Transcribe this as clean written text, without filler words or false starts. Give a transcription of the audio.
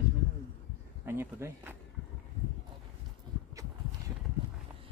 А не, подай.